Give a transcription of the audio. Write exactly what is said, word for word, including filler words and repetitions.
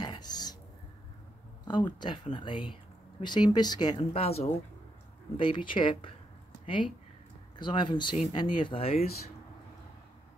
Yes. Oh, definitely. Have you seen Biscuit and Basil and Baby Chip? Eh? Because I haven't seen any of those.